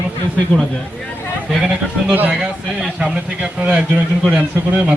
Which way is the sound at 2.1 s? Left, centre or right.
Centre.